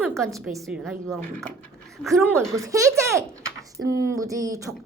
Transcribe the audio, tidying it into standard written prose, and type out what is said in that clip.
물감 집에 있으려나? 유황 물감? 그런 거 있고 세제 뭐지.